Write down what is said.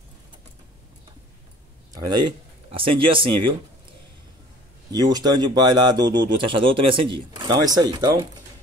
Tá vendo aí? Acendia assim, viu? E o stand-by lá do testador também acendia. Então é isso aí. Então,